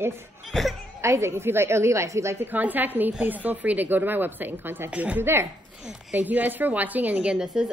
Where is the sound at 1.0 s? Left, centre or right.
Right.